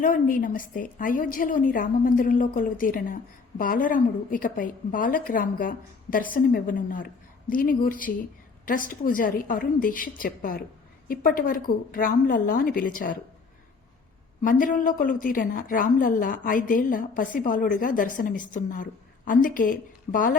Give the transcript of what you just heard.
Hello అండి, నమస్తే. అయోధ్యలోని రామమందిరంలో కొలువుతీరిన బాలరాముడు ఇకపై బాలక్ రామ్గా దర్శనమివ్వనున్నారు. దీని గూర్చి ట్రస్ట్ పూజారి అరుణ్ దీక్షిత్ చెప్పారు. ఇప్పటి వరకు రామ్లల్లా అని పిలిచారు. మందిరంలో కొలువుతీరిన రామ్లల్లా 5 ఏళ్ల పసిబాలుడిగా దర్శనమిస్తున్నారు. అందుకే బాల.